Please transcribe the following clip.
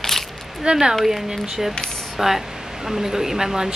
The Maui onion chips, but I'm gonna go eat my lunch.